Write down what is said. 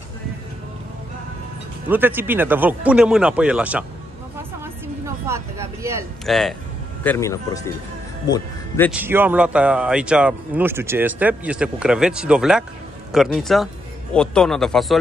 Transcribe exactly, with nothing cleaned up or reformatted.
Nu te ții bine de vlog, pune mâna pe el așa. Mă fac să mă simt vinovată, Gabriel. E, termină prostiile. Bun, deci eu am luat aici, nu știu ce este, este cu creveți și dovleac, cărniță, o tonă de fasole.